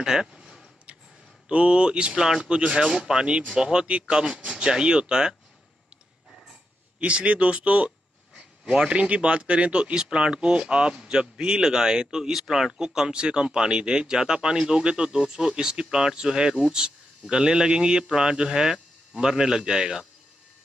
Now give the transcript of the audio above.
है। तो इस प्लांट को जो है वो पानी बहुत ही कम चाहिए होता है। इसलिए दोस्तों वाटरिंग की बात करें तो इस प्लांट को आप जब भी लगाएं तो इस प्लांट को कम से कम पानी दें। ज़्यादा पानी दोगे तो दोस्तों इसकी प्लांट जो है रूट्स गलने लगेंगे, ये प्लांट जो है मरने लग जाएगा।